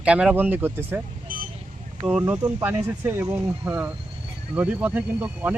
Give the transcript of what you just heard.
Camera বন্দি করতেছে। তো নতুন পানি এসেছে এবং নদী পথে কিন্তু অনেক।